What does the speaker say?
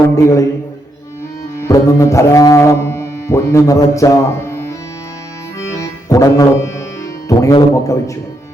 വണ്ടികളിൽ ഇവിടെ നിന്ന് ധാരാളം പൊന്നു നിറച്ച കുടങ്ങളും തുണികളുമൊക്കെ വെച്ചു.